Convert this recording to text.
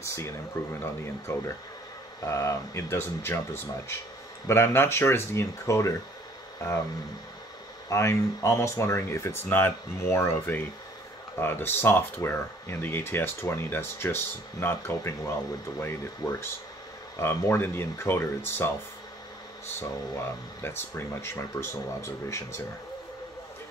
See an improvement on the encoder. It doesn't jump as much. But I'm not sure it's the encoder. I'm almost wondering if it's not more of a the software in the ATS-20 that's just not coping well with the way it works, more than the encoder itself. So that's pretty much my personal observations here.